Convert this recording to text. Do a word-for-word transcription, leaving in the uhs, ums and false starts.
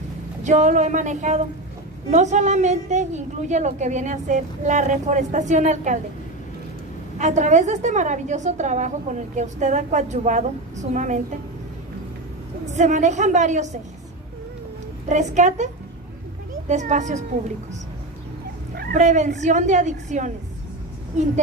Yo lo he manejado. No solamente incluye lo que viene a ser la reforestación, alcalde. A través de este maravilloso trabajo con el que usted ha coadyuvado sumamente, se manejan varios ejes. Rescate de espacios públicos, prevención de adicciones,